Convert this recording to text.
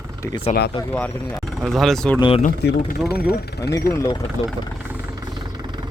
ठीक आहे, चला आता घेऊ अर्जंट. झालं सोडणं, ती रोटी जोडून घेऊ आणि निघून लवकरात लवकर.